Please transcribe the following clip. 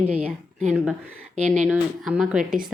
చెయ్య, నేను అమ్మకు పెట్టిస్తాను.